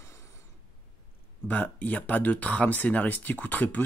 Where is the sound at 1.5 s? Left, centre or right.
Left.